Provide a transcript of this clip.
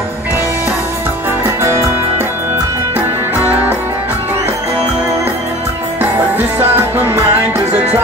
But this side my mind, 'cause I try.